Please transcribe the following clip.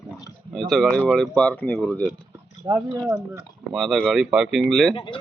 इथं गाडी वाडी पार्क नाही करू देत. मग आता गाडी पार्किंगले.